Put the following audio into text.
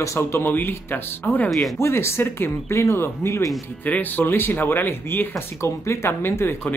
Los automovilistas. Ahora bien, ¿puede ser que en pleno 2023, con leyes laborales viejas y completamente desconectadas